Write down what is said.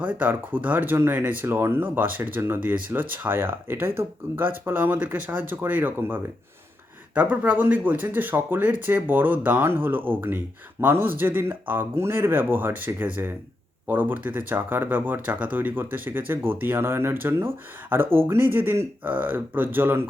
হয়, তার ক্ষুধার জন্য এনেছিল অন্ন, বাসের জন্য দিয়েছিল ছায়া। এটাই তো গাছপালা আমাদেরকে সাহায্য করে এইরকমভাবে। তারপর প্রাবন্ধিক বলছেন যে সকলের চেয়ে বড় দান হলো অগ্নি। মানুষ যেদিন আগুনের ব্যবহার শিখেছে, পরবর্তীতে চাকার ব্যবহার, চাকা তৈরি করতে শিখেছে গতি আনয়নের জন্য, আর অগ্নি যেদিন প্রজ্বলন।